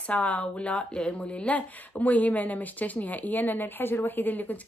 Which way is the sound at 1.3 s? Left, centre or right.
Centre.